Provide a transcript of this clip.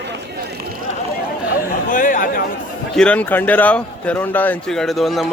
किरण खंडेराव थेरोंडा यांची गाडी 2 नंबर.